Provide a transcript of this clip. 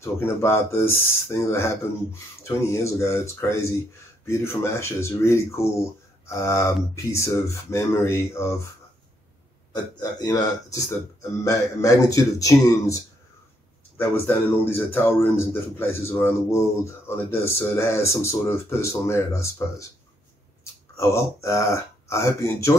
Talking about this thing that happened 20 years ago. It's crazy. Beauty from Ashes, a really cool piece of memory of, you know, just a magnitude of tunes that was done in all these hotel rooms in different places around the world on a disc. So it has some sort of personal merit, I suppose. Oh well, I hope you enjoy.